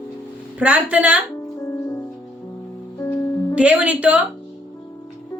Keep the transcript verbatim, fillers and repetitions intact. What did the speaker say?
ప్రార్థన దేవునితో.